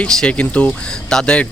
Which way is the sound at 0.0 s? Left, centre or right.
Centre.